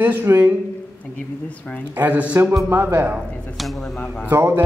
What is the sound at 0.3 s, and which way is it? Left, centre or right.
Speech, right.